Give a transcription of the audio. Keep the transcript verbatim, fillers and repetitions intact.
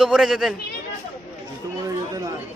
জুতো পরে যেতেন? জুতো পরে যেতে না।